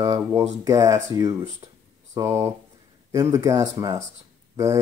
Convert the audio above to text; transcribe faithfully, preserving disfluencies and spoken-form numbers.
Was gas used. So in the gas masks. They